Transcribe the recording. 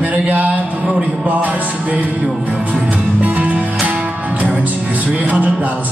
Met a guy at the rodeo bar, said, baby, you're real pretty. I guarantee you $300.